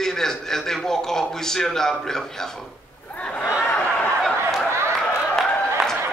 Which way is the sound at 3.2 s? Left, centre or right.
Left.